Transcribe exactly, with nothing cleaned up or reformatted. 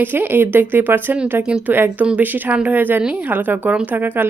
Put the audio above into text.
রেখে এই দেখতেই পাচ্ছেন, এটা কিন্তু একদম বেশি ঠান্ডা হয়ে যায়নি, হালকা গরম থাকাকালীন।